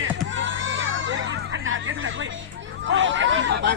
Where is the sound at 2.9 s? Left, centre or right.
Right.